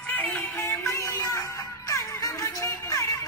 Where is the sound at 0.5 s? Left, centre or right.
Left.